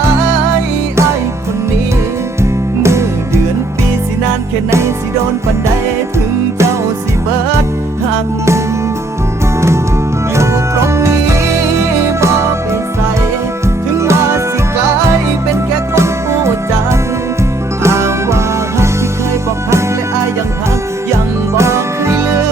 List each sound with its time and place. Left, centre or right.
2.4 s music: right
10.3 s music: right
14.0 s music: right
16.0 s music: right
17.8 s music: right
21.5 s music: right